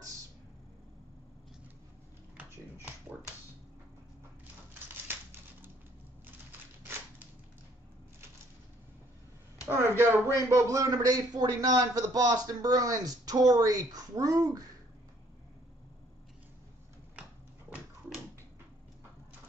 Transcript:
Jaden Schwartz. All right, we've got a rainbow blue number 849 for the Boston Bruins, Torey Krug. Torey Krug.